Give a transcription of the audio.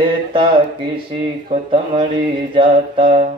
देता किसी को तमड़ी जाता।